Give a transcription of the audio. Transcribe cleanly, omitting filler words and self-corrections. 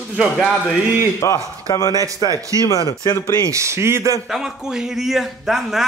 Tudo jogado aí. Ó, a caminhonete tá aqui, mano, sendo preenchida. Tá uma correria danada.